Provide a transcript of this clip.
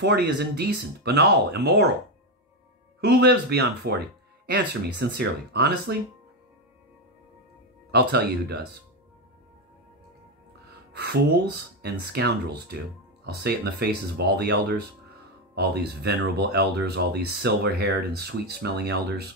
40 is indecent, banal, immoral. Who lives beyond 40? Answer me sincerely. Honestly? I'll tell you who does. Fools and scoundrels do. I'll say it in the faces of all the elders, all these venerable elders, all these silver-haired and sweet-smelling elders.